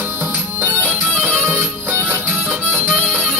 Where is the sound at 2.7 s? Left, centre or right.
Right.